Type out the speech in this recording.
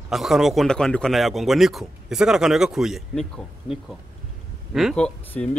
Ako kantu gakunda kwandikwa na Yago ngo niko. Ese kari akantu yagakuye? Niko. Niko simbi.